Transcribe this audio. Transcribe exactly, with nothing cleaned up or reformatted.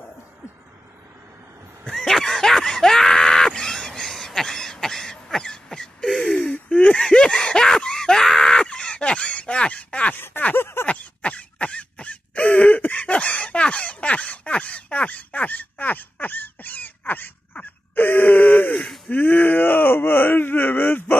Ja, maže, bez.